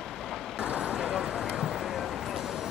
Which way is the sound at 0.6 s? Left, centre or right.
Right.